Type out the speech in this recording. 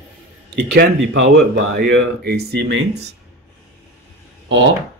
It can be powered via AC mains or